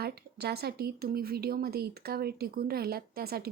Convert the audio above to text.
ज्यासाठी तुम्ही व्हिडिओमध्ये इतका वेळ टिकून राहिलात त्यासाठी.